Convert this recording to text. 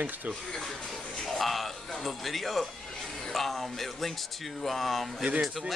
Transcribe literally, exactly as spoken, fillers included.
Links to? Uh, the video, um, it links to um, it links to.